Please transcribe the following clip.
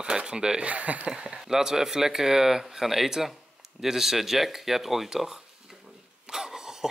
Van D. Laten we even lekker gaan eten. Dit is Jack. Jij hebt Olly toch? Ik heb Olly.